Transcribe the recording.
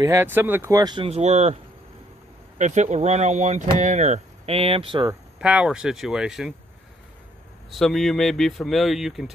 We had some of the questions were if it would run on 110 or amps or power situation. Some of you may be familiar, you can